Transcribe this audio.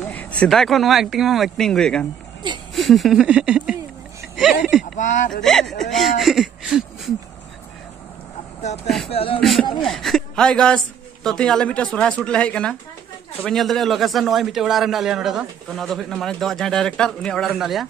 ᱥᱮᱫᱟᱭ ᱠᱷᱚᱱ ᱱᱚᱣᱟ ᱮᱠᱴᱤᱝ ᱢᱟᱢ ᱮᱠᱴᱤᱝ ᱟᱹᱜᱩᱭᱮᱫ ᱠᱟᱱ। हाय गाइस, तो ती आले मिटे सोहराय शूट ले हेज कना। तो ᱧᱮᱞ ᱫᱟᱲᱮᱭᱟᱜ ᱞᱳᱠᱮᱥᱚᱱ ᱱᱚᱜᱼᱚᱭ ᱢᱤᱫᱴᱮᱡ ᱚᱲᱟᱜ ᱨᱮ ᱢᱮᱱᱟᱜ ᱞᱮᱭᱟ ᱱᱚᱰᱮ ᱫᱚ। ᱛᱚ ᱱᱚᱣᱟ ᱫᱚ ᱦᱩᱭᱩᱜ ᱠᱟᱱᱟ ᱢᱟᱱᱮ ᱫᱚ ᱡᱟᱦᱟᱸᱭ ᱰᱟᱭᱨᱮᱠᱴᱚᱨ ᱩᱱᱤᱭᱟᱜ ᱚᱲᱟᱜ ᱨᱮ ᱢᱮᱱᱟᱜ ᱞᱮᱭᱟ।